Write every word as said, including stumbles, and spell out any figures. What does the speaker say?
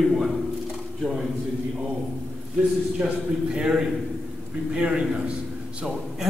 Everyone joins in the Om. This is just preparing, preparing us. So.